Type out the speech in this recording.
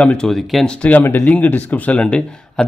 ചോദിക്കുക. ഇൻസ്റ്റഗ്രാമിന്റെ ലിങ്ക് ഡിസ്ക്രിപ്ഷനിലുണ്ട്.